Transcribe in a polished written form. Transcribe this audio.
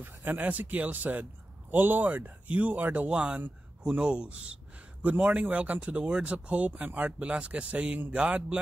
And Ezekiel said, "O Lord, you are the one who knows." Good morning, welcome to the Words of Hope. I'm Art Velasquez saying, God bless.